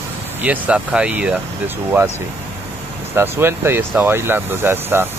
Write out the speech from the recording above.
Y está caída de su base. Está suelta y está bailando, o sea, está.